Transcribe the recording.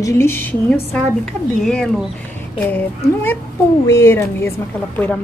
De lixinho, sabe? Cabelo, não é poeira mesmo, aquela poeira.